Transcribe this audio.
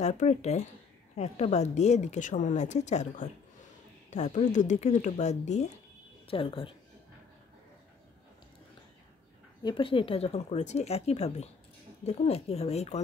তারপর এটা একটা বাদ দিয়ে এদিকে সমান আছে 4 ঘর, তারপরে দুদিকে দুটো বাদ দিয়ে 4 ঘর। এপাশে এটা যখন করেছি একইভাবে দেখুন, একইভাবে এই।